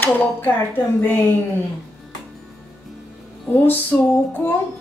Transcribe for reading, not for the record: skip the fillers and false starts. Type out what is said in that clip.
Colocar também o suco.